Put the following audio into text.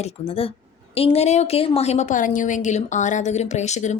ഇങ്ങനെയൊക്കെ മഹിമ പറഞ്ഞുവെങ്കിലും ആരാധകരും പ്രേക്ഷകരും.